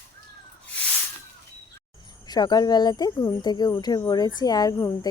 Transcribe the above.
সকালবেলাতে ঘুম থেকে উঠে পড়েছি, আর ঘুম থেকে।